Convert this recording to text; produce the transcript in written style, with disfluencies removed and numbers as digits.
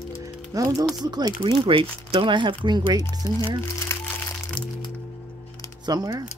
No, those look like green grapes. Don't I have green grapes in here? Somewhere?